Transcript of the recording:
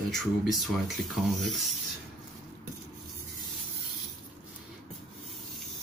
Edge will be slightly convex.